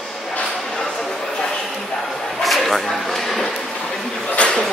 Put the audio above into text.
Steinberg.